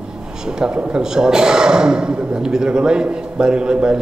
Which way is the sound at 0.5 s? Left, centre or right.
Centre.